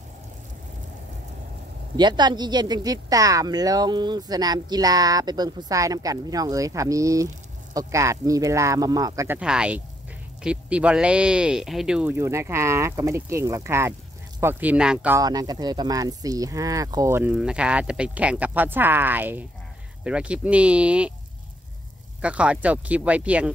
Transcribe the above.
เดี๋ยวตอนเย็นๆ จึงติดตามลงสนามกีฬาไปเบิ่งผู้ชายนำกันพี่น้องเอ๋ย ถ้ามีโอกาสมีเวลามาเหมาะก็จะถ่ายคลิปตีวอลเลย์ให้ดูอยู่นะคะ ก็ไม่ได้เก่งหรอกค่ะ พวกทีมนางกอนางกระเทยประมาณสี่ห้าคนนะคะ จะไปแข่งกับพ่อชาย เป็นว่าคลิปนี้ ก็ขอจบคลิปไว้เพียง